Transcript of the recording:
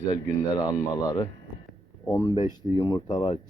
Güzel günleri anmaları. 15'li yumurtalar.